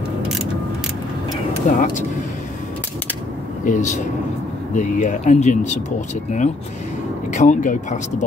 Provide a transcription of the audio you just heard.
That is the engine supported now. It can't go past the